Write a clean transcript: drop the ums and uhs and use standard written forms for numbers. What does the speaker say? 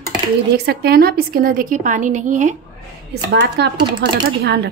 तो ये देख सकते हैं ना आप, इसके अंदर देखिए पानी नहीं है। इस बात का आपको बहुत ज़्यादा ध्यान रखना।